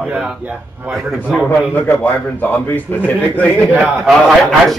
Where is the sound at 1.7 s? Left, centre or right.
Left.